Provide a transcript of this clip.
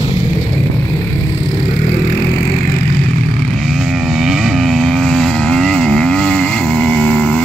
(no speech)